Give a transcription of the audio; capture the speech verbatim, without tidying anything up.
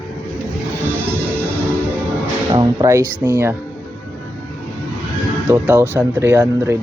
Ang price niya two thousand three hundred.